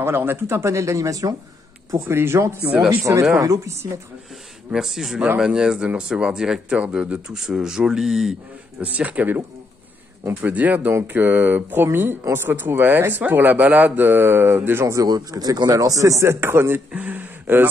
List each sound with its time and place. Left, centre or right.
0.0 s speech: right
2.0 s speech: right
3.3 s speech: right
4.7 s speech: centre
8.8 s speech: centre
10.4 s speech: centre
15.0 s speech: right